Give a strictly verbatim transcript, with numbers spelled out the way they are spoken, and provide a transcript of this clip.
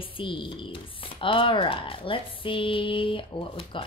Pisces. All right, let's see what we've got.